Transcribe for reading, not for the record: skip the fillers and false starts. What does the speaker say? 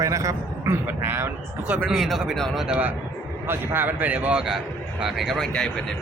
ไปนะครับ ปัญหามันทุกคนมันมีเนาะครับพี่น้องเนาะแต่ว่าเฮาสิพามันไปได้บ่ก็ฝากให้กำลังใจเพิ่นเนี่ย